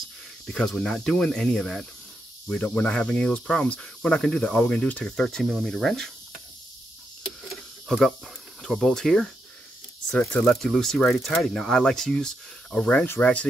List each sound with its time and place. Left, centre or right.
0.5 s speech: centre
2.6 s speech: centre
5.1 s speech: centre
7.9 s speech: centre
10.4 s speech: centre; by 13.5 s left